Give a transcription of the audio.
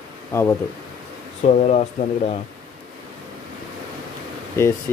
అవ్వదు. సో అదే రాస్తున్నాను ఇక్కడ. ఏసీ.